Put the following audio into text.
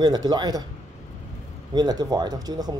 Nguyên là cái lõi thôi, nguyên là cái vỏi thôi, chứ nó không.